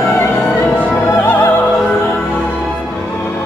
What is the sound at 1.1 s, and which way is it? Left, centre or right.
Music, left.